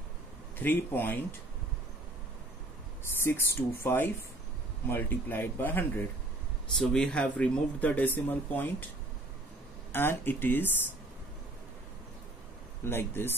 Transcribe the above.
3.625 multiplied by 100. So we have removed the decimal point and it is like this.